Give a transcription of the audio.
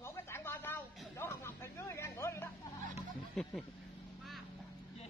Một cái tạng 3 sao, chỗ Hồng Ngọc thì đứa ra bữa rồi đó.